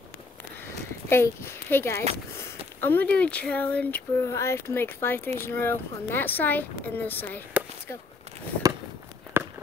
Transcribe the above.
Hey guys, I'm gonna do a challenge where I have to make 5 threes in a row on that side and this side. Let's go.